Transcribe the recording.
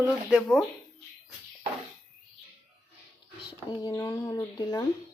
হলুদ দেব, এই যে নুন হলুদ দিলাম।